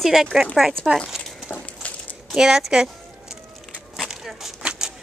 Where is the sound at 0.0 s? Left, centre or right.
Centre.